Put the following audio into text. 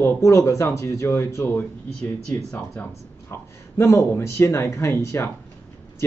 我部落格上其实就会做一些介绍这样子。好，那么我们先来看一下。